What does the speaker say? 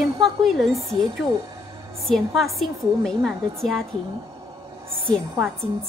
显化贵人协助，显化幸福美满的家庭，显化经济。